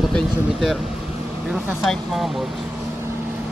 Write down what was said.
Potentiometer. Pero sa site mga mods,